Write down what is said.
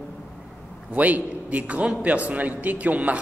Vous voyez, des grandes personnalités qui ont marqué.